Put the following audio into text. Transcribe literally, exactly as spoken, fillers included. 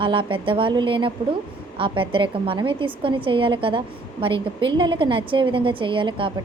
అలా పెద్దవాళ్ళు లేనప్పుడు ఆ పెద్దరికం మనమే తీసుకొని చేయాలి కదా. మరి ఇంక పిల్లలకు నచ్చే విధంగా చేయాలి కాబట్టి.